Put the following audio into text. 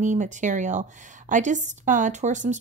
Material. I just tore some